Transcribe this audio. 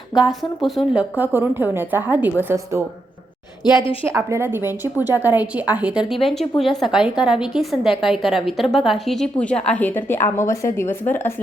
घासून पुसून लख्ख करून ठेवण्याचा हा दिवस असतो. या दिवशी आपल्याला दिव्यांची पूजा करायची आहे. तर दिव्यांची पूजा सकाळी करावी की संध्याकाळी करावी? तर बघा, ही जी पूजा आहे तर ती अमावस्या दिवसभर असल्या.